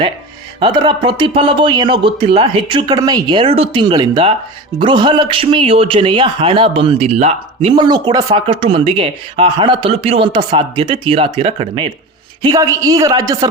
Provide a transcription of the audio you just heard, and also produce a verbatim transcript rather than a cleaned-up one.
ಅದರ ಪ್ರತಿಫಲವೋ ಏನೋ ಗೊತ್ತಿಲ್ಲ, ಹೆಚ್ಚು ಕಡಿಮೆ ಎರಡು ತಿಂಗಳಿಂದ ಗೃಹಲಕ್ಷ್ಮಿ ಯೋಜನೆಯ ಹಣ ಬಂದಿಲ್ಲ. ನಿಮ್ಮಲ್ಲೂ ಕೂಡ ಸಾಕಷ್ಟು ಮಂದಿಗೆ ಆ ಹಣ ತಲುಪಿರುವಂಥ ಸಾಧ್ಯತೆ ತೀರಾ ತೀರಾ ಕಡಿಮೆ ಇದೆ. ಹೀಗಾಗಿ ಈಗ ರಾಜ್ಯ ಸರ್ಕಾರ.